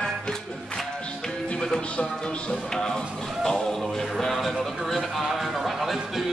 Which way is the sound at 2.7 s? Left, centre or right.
Centre.